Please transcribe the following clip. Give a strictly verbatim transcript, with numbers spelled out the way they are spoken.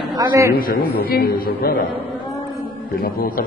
A ver. Sí, un segundo, sí. Sor Clara, que no puedo estar.